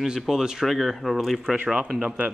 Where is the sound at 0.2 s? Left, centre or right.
Centre.